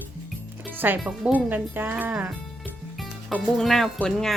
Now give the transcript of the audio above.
ใส่ผักบุ้งกันจ้า ผักบุ้งหน้าฝนงาม